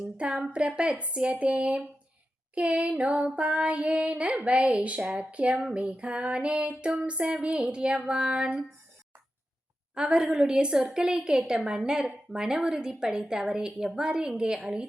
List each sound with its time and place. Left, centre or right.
0.2 s female singing: centre
9.9 s a woman's voice: centre